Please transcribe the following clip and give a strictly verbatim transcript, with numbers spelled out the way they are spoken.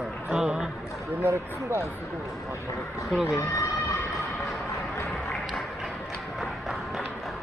아, 옛날에 큰 거 안 쓰고 다 저거. 그러게.